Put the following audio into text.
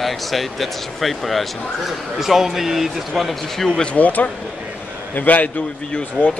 I say that is a vaporizer. It's only this one of the few with water. And why do we use water?